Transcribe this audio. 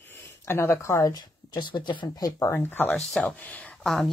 Another card just with different paper and colors. So